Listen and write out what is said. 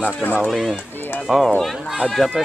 Knocked them all in. Oh, I jump.